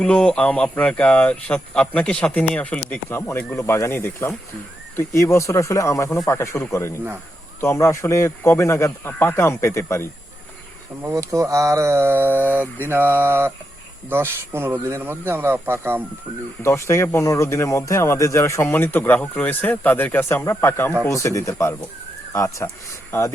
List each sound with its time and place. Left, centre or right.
0.0 s speech: centre
3.1 s speech: left
11.1 s speech: right
12.8 s mantra: right
14.1 s speech: right
16.6 s speech: left
18.7 s speech: left